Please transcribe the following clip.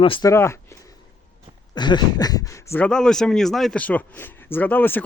Монастира. Згадалося мені, знаєте що? Згадалося.